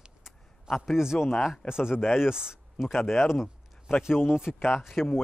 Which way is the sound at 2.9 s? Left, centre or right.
Centre.